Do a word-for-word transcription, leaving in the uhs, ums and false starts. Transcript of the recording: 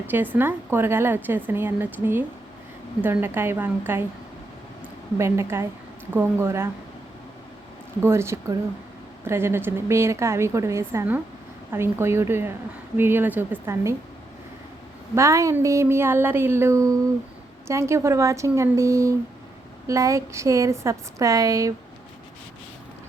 చేసిన కూరగాయలు వచ్చేసినాయి, అన్నీ వచ్చినాయి. దొండకాయ, వంకాయ, బెండకాయ, గోంగూర, గోరుచిక్కుడు ప్రజెంట్ వచ్చింది. బీరకాయ అవి కూడా వేసాను, అవి ఇంకో యూట్యూబ్ వీడియోలో చూపిస్తాను అండి. బాయ్ అండి, మీ అల్లరి ఇల్లు. Thank you for watching అండి. Like, share, subscribe.